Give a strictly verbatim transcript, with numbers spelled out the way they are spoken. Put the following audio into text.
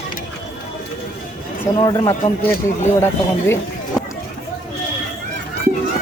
So ನೋಡ್ರಿ, ಮತ್ತೊಂದು plate idli vada ತೊಗೊಂಡ್ವಿ.